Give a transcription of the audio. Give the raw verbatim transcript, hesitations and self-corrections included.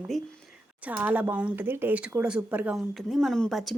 చాలా బాగుంటుంది, టేస్ట్ కూడా సూపర్గా ఉంటుంది. మనం పచ్చి.